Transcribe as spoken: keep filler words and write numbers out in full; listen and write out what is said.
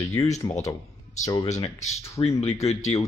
A used model, so it was an extremely good deal.